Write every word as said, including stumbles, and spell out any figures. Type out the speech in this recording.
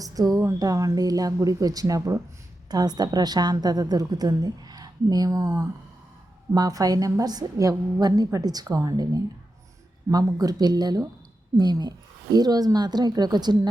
వస్తూ ఉంటామండి. ఇలా గుడికి వచ్చినప్పుడు కాస్త ప్రశాంతత దొరుకుతుంది. మేము మా ఫైవ్ మెంబర్స్ ఎవరిని పట్టించుకోమండి. మేము మా ముగ్గురు పిల్లలు, మేమే. ఈరోజు మాత్రం ఇక్కడ ఒక చిన్న.